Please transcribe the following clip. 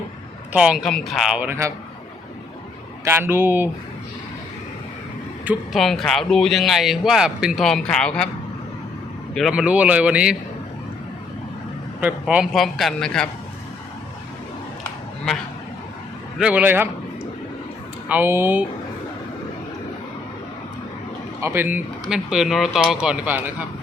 ทองคำขาวนะครับ การดู ชุบทองขาวดูยังไงว่าเป็นทองขาวครับ เดี๋ยวเรามารู้กันเลยวันนี้ ไปพร้อมๆกันนะครับ มา เริ่มกันเลยครับ เอาเป็นแม่นปืนนรตก่อนดีกว่านะครับ